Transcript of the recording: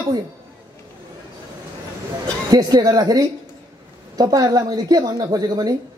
पुग्यौँ? त्यसले गर्दाखेरि तपाईहरुलाई मैले के भन्न खोजेको भने।